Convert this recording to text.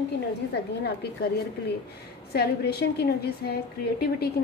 की energies again आपके career के लिए सेलिब्रेशन की एनर्जीज है, क्रिएटिविटी की।